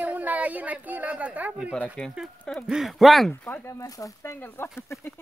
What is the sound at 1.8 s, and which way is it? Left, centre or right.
Speech, centre.